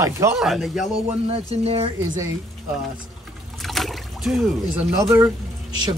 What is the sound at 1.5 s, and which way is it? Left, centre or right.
Speech, centre.